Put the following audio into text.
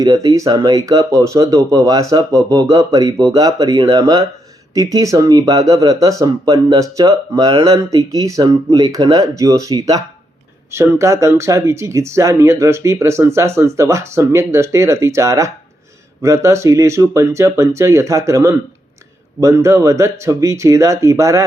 વિરતિ સામયિક પૌષધોપવાસ પભોગ પરિભોગા પરિણામા તિથિ સંવિભાગ વ્રત સંપન્નશ્ચ મારણાંતિકી સંલેખના જ્યોષિતા. શંકા કાંક્ષા વિચિકિત્સા નિયદ્રષ્ટિ પ્રશંસા સંસ્તવા સમ્યક દ્રષ્ટે રતિચારા. વ્રતશીલેષુ પંચ પંચ યથાક્રમમ. બંધ વધ છવ્વી છેદા તિભારા.